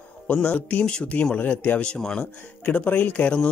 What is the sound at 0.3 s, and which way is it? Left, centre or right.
Speech, left.